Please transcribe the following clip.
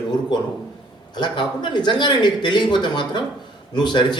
ఊరుకోను. అలా కాకుండా నిజంగానే నీకు తెలియకపోతే మాత్రం నువ్వు సరి.